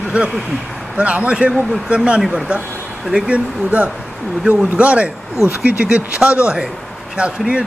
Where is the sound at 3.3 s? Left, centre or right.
Right.